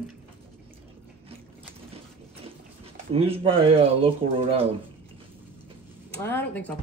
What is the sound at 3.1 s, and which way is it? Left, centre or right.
Speech, centre.